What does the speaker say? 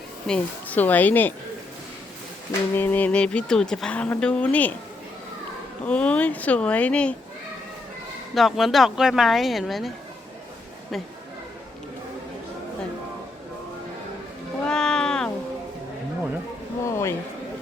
นี่สวยนี่ นี่นี่นี่นี่พี่ตู่จะพามาดูนี่ โอ้ยสวยนี่ ดอกเหมือนดอกกล้วยไม้เห็นไหมนี่ นี่ นี่ ว้าว Mooi, hè? Mooi.